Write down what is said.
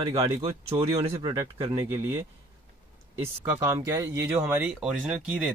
हमारी गाड़ी को चोरी होने से प्रोटेक्ट करने के लिए इसका काम क्या है, ये जो हमारी ओरिजिनल की देते।